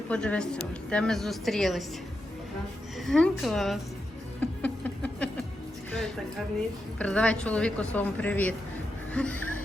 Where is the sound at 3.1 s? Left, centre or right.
Centre.